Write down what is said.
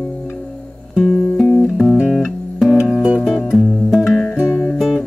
(no speech)